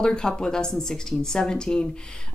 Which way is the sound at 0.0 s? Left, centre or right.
Centre.